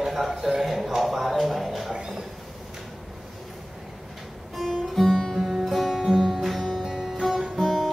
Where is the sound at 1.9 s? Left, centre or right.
Centre.